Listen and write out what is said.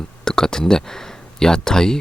뜻 같은데 야타이.